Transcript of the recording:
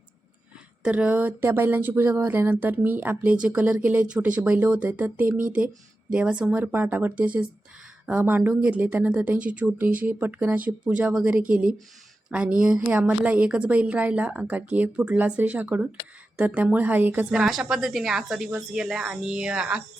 तर त्या बैलांची पूजा झाल्यानंतर मी आपले जे कलर केले छोटेसे बैल होते, तर ते मी ते देवासमोर पाटावरती असे मांडून घेतले. त्यानंतर त्यांची छोटीशी पटकन अशी पूजा वगैरे केली आणि ह्यामधला एकच बैल राहिला, कारण की एक फुटला श्रीषाकडून, तर त्यामुळे हा एकच. तर अशा पद्धतीने आजचा दिवस गेलाय आणि आज.